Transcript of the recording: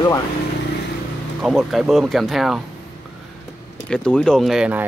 Các bạn có một cái bơm kèm theo. Cái túi đồ nghề này.